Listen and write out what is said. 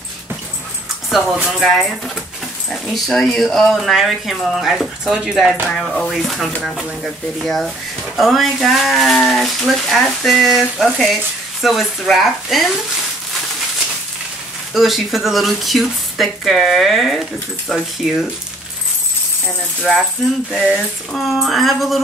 So hold on, guys. Let me show you. Oh, Naira came along. I told you guys Naira always comes when I'm doing a video. Oh my gosh, look at this. Okay, so it's wrapped in. Oh, she put a little cute sticker. This is so cute. And it's wrapped in this. Oh, I have a little